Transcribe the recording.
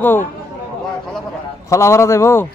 খোলা ভরা যাইব।